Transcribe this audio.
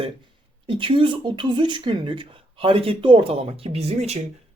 233 günlük hareketli ortalama ki bizim için